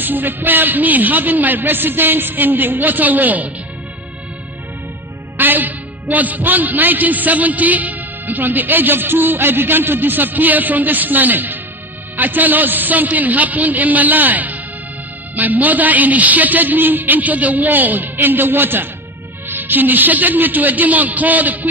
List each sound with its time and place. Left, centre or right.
0.0 s a man's voice: right
5.4 s a man's voice: right